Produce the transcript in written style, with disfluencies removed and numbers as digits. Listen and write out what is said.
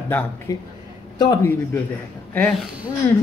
Anche topi di biblioteca, eh?